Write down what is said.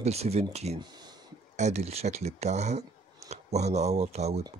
17، ادي الشكل بتاعها، وهنعوض تعويض.